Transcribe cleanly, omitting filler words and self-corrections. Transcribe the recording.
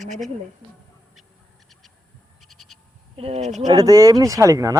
এটা তো এমনি শালিক না? না।